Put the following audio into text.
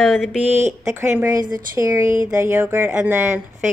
So the beet, the cranberries, the cherry, the yogurt, and then fig.